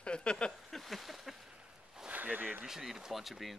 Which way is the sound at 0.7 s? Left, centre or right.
Centre.